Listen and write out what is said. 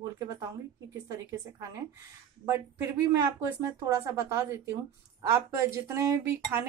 बोल के बताऊंगी कि किस तरीके से खाने हैं, बट फिर भी मैं आपको इसमें थोड़ा सा बता देती हूँ। आप जितने भी खाने